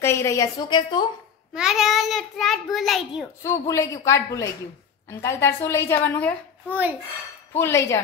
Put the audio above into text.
કઈ રહ્યા, શું કે તું? મારે ઓલું કાર્ડ ભૂલાઈ ગયું. શું ભૂલાઈ ગયું? કાર્ડ ભૂલાઈ ગયું. અને કાલ તાર શું લઈ જવાનું હે? ફૂલ. ફૂલ લઈ જવાનું.